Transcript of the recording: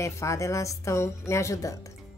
Tarefada, elas estão me ajudando.